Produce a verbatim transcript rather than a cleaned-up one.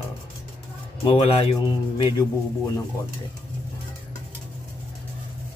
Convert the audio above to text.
Mawala yung medyo buo-buo ng konti.